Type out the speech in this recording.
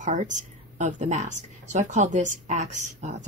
Parts of the mask. So I've called this axe.